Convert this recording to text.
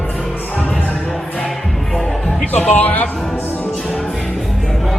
พี่กบบอครับ